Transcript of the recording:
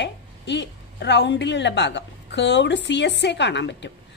ഈ റൗണ്ടിലുള്ള ഭാഗം curved CSA കാണാൻ പറ്റും.